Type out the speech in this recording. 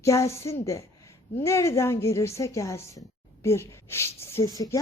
Gelsin de nereden gelirse gelsin. Bir şşt sesi.